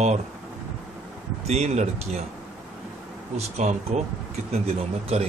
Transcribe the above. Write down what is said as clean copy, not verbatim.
और 3 लड़कियां उस काम को कितने दिनों में करेंगी?